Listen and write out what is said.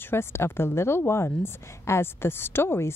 Interest of the little ones as the stories.